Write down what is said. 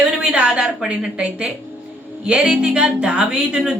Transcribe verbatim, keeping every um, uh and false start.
దేవుని మీద ఆధారపడినట్టయితే, ఏ రీతిగా దావీదును.